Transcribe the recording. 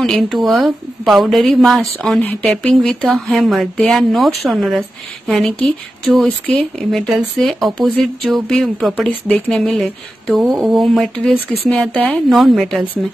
Into a powdery mass on tapping with a hammer. They are not sonorous. यानी कि जो इसके metal से ऑपोजिट जो भी प्रॉपर्टीज देखने मिले तो वो मटेरियल्स किसमें आता है, नॉन मेटल्स में।